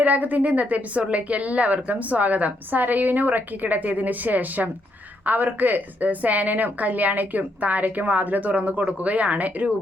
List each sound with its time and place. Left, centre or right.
0.0 s a woman's voice: right